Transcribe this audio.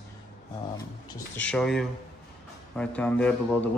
Just to show you, right down there below the